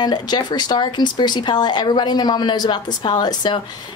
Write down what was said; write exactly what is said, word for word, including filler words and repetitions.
Jeffree Star Conspiracy Palette. Everybody and their mama knows about this palette, so